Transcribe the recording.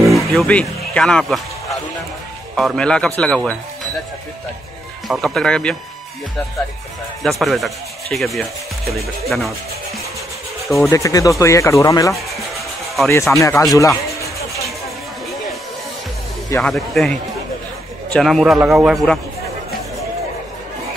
UP, क्या नाम आपका? और मेला कब से लगा हुआ है? मेला 26 तारीख। और कब तक रहेगा भैया? ये 10 तारीख तक है। 10 फरवरी तक। ठीक है भैया, चलिए धन्यवाद। तो देख सकते हैं दोस्तों ये कटघोरा मेला और ये सामने आकाश झूला। यहाँ देखते हैं चना मुर्रा लगा हुआ है पूरा।